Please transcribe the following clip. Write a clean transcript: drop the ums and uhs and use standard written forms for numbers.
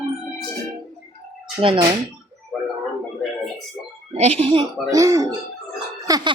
Ganon? Wala nga, magre-relax lang. Parang.